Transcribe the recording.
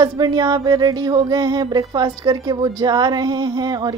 Husband यहाँ पे ready हो गए हैं, ब्रेकफास्ट करके वो जा रहे हैं। और।